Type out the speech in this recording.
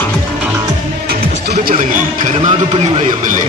പ്രസ്തുത ചടങ്ങിൽ കരുനാഗപ്പള്ളിയുടെ MLA.